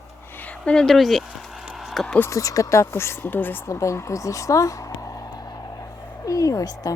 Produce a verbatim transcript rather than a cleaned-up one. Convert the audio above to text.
У мене, друзі, капусточка також дуже слабенько зійшла. І ось там.